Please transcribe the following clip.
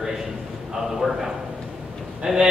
Duration of the workout. And then